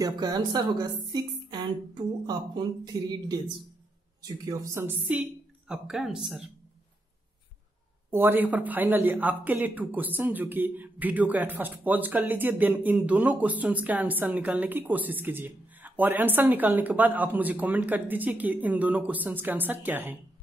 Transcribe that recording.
आपका आंसर होगा 6 and 2 upon 3 days, जो कि ऑप्शन सी आपका आंसर। और यहाँ पर फाइनली आपके लिए 2 क्वेश्चन, जो कि वीडियो को at first pause कर लीजिए, then in दोनों क्वेश्चंस का आंसर निकालने की कोशिश कीजिए और आंसर निकालने के बाद आप मुझे कमेंट कर दीजिए कि इन दोनों क्वेश्चंस का आंसर क्या है।